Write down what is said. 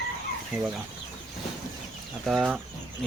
हे बघा आता.